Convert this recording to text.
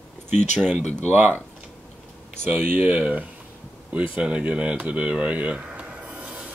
Featuring the Glock. So yeah, we finna get into this right here.